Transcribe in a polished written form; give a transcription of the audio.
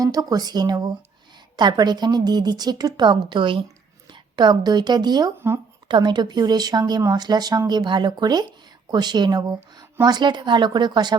কষিয়ে নেব। তারপর এখানে দিয়ে দিচ্ছি একটু টক দই। টক দইটা দিয়েও টমেটো পিউরের সঙ্গে মশলার সঙ্গে ভালো করে কষিয়ে নেব। মশলাটা ভালো করে কষা।